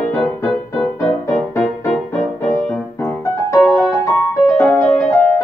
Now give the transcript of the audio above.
(no speech)